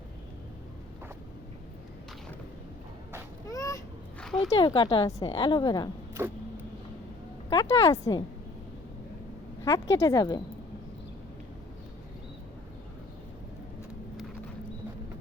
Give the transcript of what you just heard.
ওইটাও কাটা আছে, অ্যালোভেরা কাটা আছে, হাত কেটে যাবে।